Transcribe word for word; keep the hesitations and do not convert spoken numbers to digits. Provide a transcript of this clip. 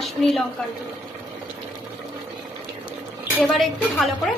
কাশ্মীরি লঙ্কার গুঁড়ো। এবার একটু ভালো করে।